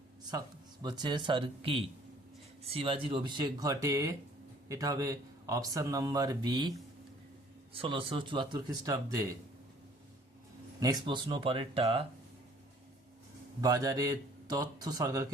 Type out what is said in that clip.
হচ্ছে সার্কি। শিবাজির অভিষেক ঘটে, এটা হবে option number B, 1674 খ্রিস্টাব্দে। নেক্সট প্রশ্ন পরেরটা, বাজারে তথ্য সরকারকে।